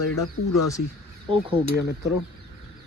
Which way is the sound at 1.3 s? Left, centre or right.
Centre.